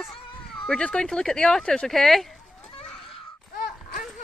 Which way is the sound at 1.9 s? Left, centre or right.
Centre.